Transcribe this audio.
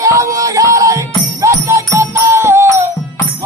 வெட்ட கண்ணா.